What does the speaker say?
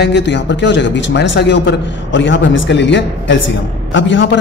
तो यहाँ पर क्या हो जाएगा, बीच माइनस आ गया ऊपर, और यहाँ पर हमने इसका ले लिया LCM। अब यहाँ पर।